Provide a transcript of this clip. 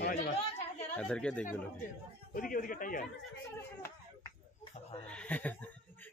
ଏଧରକେ ଦେଖିବେ ଲୋକ। ওদিকে, ওদিকে টাইগার।